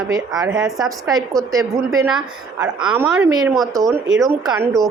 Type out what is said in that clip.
আর হ্যাঁ, সাবস্ক্রাইব করতে ভুলবে না। আর আমার মেয়ের মতন এরম কাণ্ড।